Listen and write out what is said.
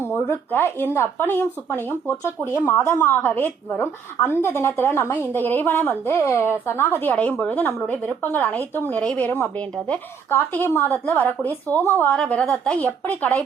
முழுக்க இந்த அப்பனையும் சுப்பனையும் போற்றக்கூடிய மாதமாகவே வரும். அந்த தினத்துல நம்ம இந்த இறைவனை வந்து சரணாகதி அடையும் பொழுது நம்மளுடைய விருப்பங்கள் அனைத்தும் நிறைவேறும் அப்படின்றது. கார்த்திகை மாதத்துல வரக்கூடிய சோமவார விரதத்தை எப்படி